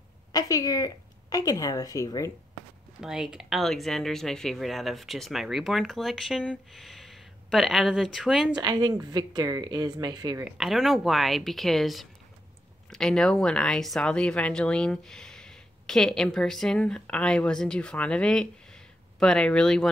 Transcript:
I figure I can have a favorite. Like, Alexander's my favorite out of just my Reborn collection. But out of the twins, I think Victor is my favorite. I don't know why, because I know when I saw the Evangeline kit in person, I wasn't too fond of it. But I really